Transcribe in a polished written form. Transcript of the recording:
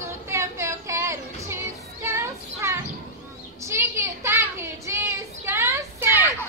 Tempo eu quero descansar. Tic-tac, descansei.